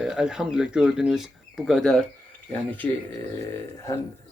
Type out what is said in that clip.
Elhamdülillah gördünüz bu qədər, yəni ki, həm.